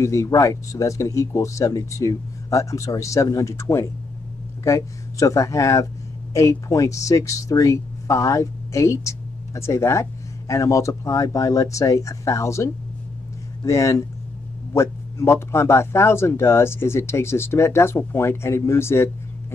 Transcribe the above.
The right, so that's going to equal 720. Okay, so if I have 8.6358, let's say that, and I multiply by, let's say, 1,000, then what multiplying by 1,000 does is it takes this decimal point and it moves it.